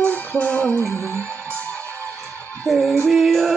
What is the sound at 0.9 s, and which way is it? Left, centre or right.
Music, left.